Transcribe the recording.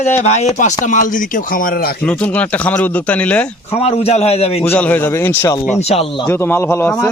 ভাই, এই পাঁচটা মাল যদি কেউ খামারে রাখে, নতুন কোন একটা খামারের উদ্যোক্তা নিলে খামার উজাল হয়ে যাবে, উজাল হয়ে যাবে ইনশাআল্লাহ। ইনশাআল্লাহ। যেহেতু মাল ভালো আছে।